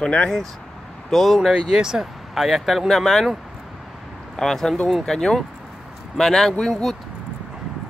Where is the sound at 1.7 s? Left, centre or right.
Centre.